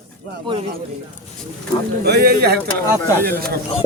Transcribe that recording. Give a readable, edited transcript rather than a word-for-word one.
আচ্ছা।